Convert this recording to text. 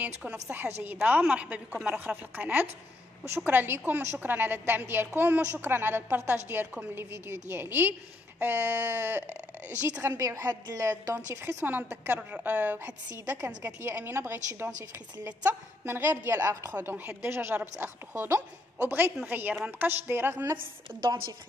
تكونوا في صحة جيدة. مرحبا بكم مرة أخرى في القناة، وشكرا لكم وشكرا على الدعم ديالكم وشكرا على ال partage ديالكم les vidéos ديالي. جيت غنبيع واحد ال dentifrice وأنا نتذكر واحد السيدة كانت قالت لي امينه بغيت شي dentifrice اللثة من غير ديال Arthrodont، حيت déjà جربت Arthrodont وبغيت نغير ما نبقاش دايرة نفس ال dentifrice.